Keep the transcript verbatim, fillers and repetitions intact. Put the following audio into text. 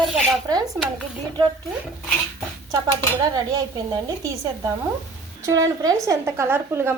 కదా ఫ్రెండ్స్, మనకి బీట్రూట్ చపాతీ కూడా రెడీ అయిపోయిందండి. తీసేద్దాము. చూడండి ఫ్రెండ్స్, ఎంత కలర్ఫుల్గా.